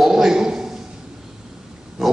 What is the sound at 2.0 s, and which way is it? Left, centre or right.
Speech, centre.